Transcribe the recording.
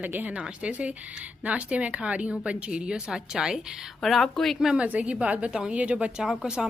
लगे हैं नाश्ते से। नाश्ते में खा रही हूँ पंचीरी और साथ चाय। और आपको एक मैं मज़े की बात बताऊँ, ये जो बच्चा आपको सामने।